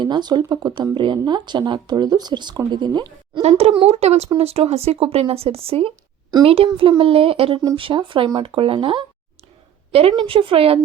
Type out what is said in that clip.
ಸ್ವಲ್ಪ ಕೊತ್ತಂಬರಿಯನ್ನು ಚೆನ್ನಾಗಿ ತೊಳೆದು ಸೇರಿಸ್ಕೊಂಡಿದ್ದೀನಿ. ನಂತರ 3 ಟೇಬಲ್ ಸ್ಪೂನಷ್ಟು ಹಸಿ ಕೊಬ್ಬರಿನ ಸೇರಿಸಿ ಮೀಡಿಯಮ್ ಫ್ಲೇಮಲ್ಲೇ 2 ನಿಮಿಷ ಫ್ರೈ ಮಾಡ್ಕೊಳ್ಳೋಣ. 2 ನಿಮಿಷ ಫ್ರೈ ಆದ.